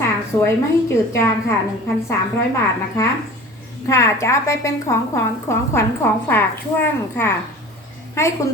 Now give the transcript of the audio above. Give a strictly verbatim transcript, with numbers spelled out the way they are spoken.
ต่างสวยไม่จืดจางค่ะ หนึ่งพันสามร้อย บาทนะคะ ค่ะ จะเอาไปเป็นของขวัญของขวัญของฝากช่วงค่ะ ให้คุณ